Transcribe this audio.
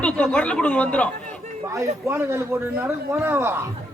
குரல் கொடுங்க வந்துரும். வாய் கோணக்கல் போட்டு நடக்கு போனாவா?